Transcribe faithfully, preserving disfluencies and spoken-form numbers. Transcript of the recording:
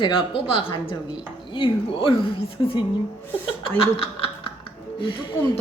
제가 뽑아간 적이. 이유, 어휴, 이 선생님. 아, 이거 이거 조금.